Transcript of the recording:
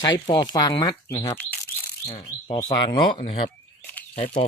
ใช้ปอฟางมัดนะครับ ปอฟางเนาะนะครับ ใช้ปอ